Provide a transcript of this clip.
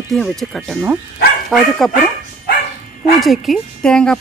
வச்சு கட்டணும். அதுக்கப்புறம் பூஜைக்கு தேங்காய்.